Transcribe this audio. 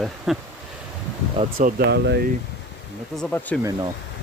A co dalej? No to zobaczymy, no.